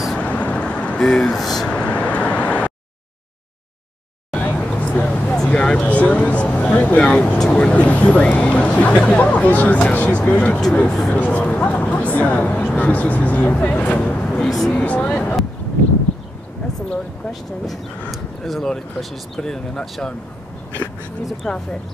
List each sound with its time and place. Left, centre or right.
0.2 s vehicle: centre
1.0 s speech: centre
1.7 s vehicle: centre
4.3 s vehicle: centre
5.3 s a sound: centre
7.3 s speech: centre
10.9 s speech: centre
11.1 s speech: left
18.1 s speech: centre
21.4 s speech: centre